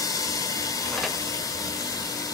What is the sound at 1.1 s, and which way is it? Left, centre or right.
Steam, left.